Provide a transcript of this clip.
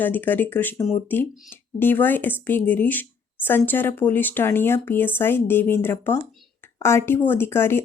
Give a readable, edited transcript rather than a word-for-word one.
ಅಧಿಕಾರಿ ಕೃಷ್ಣಮೂರ್ತಿ, ಡಿವೈಎಸ್ಪಿ ಗಿರೀಶ್, ಸಂಚಾರ ಪೊಲೀಸ್ ಠಾಣೆಯ ಪಿಎಸ್ಐ ದೇವೇಂದ್ರಪ್ಪ, ಆರ್ಟಿಒ ಅಧಿಕಾರಿ.